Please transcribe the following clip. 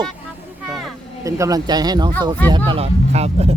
ขอบคุณค่ะ เป็นกำลังใจให้น้องโซเฟียตลอดครับ